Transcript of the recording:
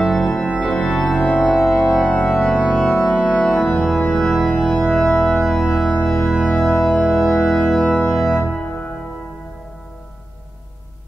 (no speech)